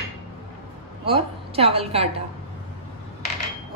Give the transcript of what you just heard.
और चावल का आटा।